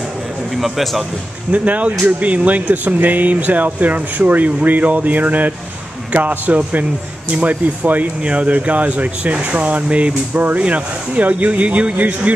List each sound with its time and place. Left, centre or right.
0.6 s speech: centre
1.5 s speech: right
8.2 s speech: right
10.3 s speech: right